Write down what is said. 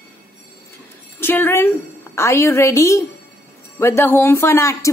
Children, are you ready with the home fun activity?